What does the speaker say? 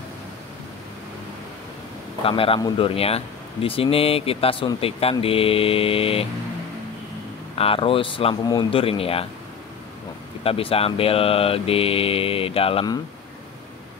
Kamera mundurnya. Di sini kita suntikan di arus lampu mundur ini ya. Kita bisa ambil di dalam.